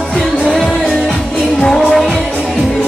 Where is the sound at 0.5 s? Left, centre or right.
Centre.